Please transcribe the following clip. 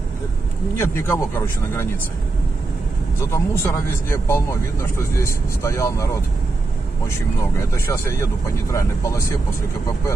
Нет никого, короче, на границе. Зато мусора везде полно. Видно, что здесь стоял народ очень много. Это сейчас я еду по нейтральной полосе после КПП.